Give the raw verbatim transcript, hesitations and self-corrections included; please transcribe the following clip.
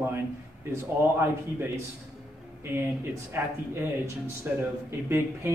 Line is all I P based, and it's at the edge instead of a big panel.